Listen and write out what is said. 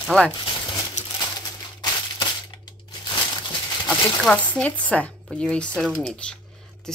Hele. A ty kvasnice, podívej se dovnitř. Ty